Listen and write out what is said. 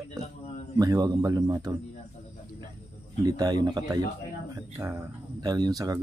Mahiwagang balon mga tol. Hindi tayo nakatayo at dahil yun sa